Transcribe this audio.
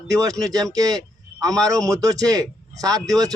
દિવસનું જેમ કે અમારો મુદ્દો છે, 7 દિવસ.